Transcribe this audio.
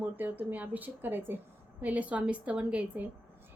मूर्तीवर तुम्ही अभिषेक करायचे. पहिले स्वामी स्तवन घ्यायचे.